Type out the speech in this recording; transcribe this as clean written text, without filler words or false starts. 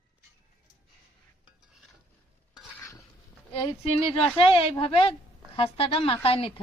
এই চিনির রসে এইভাবে খাস্তাটা মাখায় নিতে।